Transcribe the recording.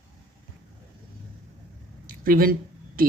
Preventive.